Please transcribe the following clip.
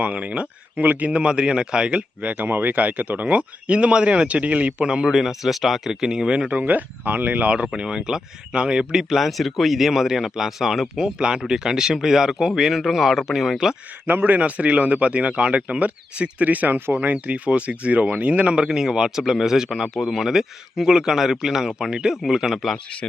வாங்கினீங்கன்னா உங்களுக்கு இந்த மாதிரியான காய்கள் வேகமாகவே காய்க்க தொடங்கும். இந்த மாதிரியான செடிகள் இப்போ நம்மளுடைய நர்சரியில் ஸ்டாக் இருக்குது. நீங்கள் வேணுன்றவங்க ஆன்லைனில் ஆர்டர் பண்ணி வாங்கிக்கலாம். நாங்கள் எப்படி பிளான்ஸ் இருக்கோ இதே மாதிரியான பிளான்ஸ் தான் அனுப்புவோம். பிளான்ட்டுடைய கண்டிஷன் இப்படி தான் இருக்கும். வேணுன்றவங்க ஆர்டர் பண்ணி வாங்கிக்கலாம். நம்மளுடைய நர்சரியில் வந்து பார்த்தீங்கன்னா கான்டாக்ட் நம்பர் 6374934601. இந்த நம்பருக்கு நீங்கள் வாட்ஸ்அப்பில் மெசேஜ் பண்ணால் போதுமானது. உங்களுக்கான ரிப்ளை நாங்கள் பண்ணிவிட்டு உங்களுக்கான பிளான்ஸ்.